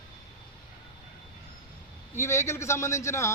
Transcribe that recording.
ఈ వెహికల్కి సంబంధించిన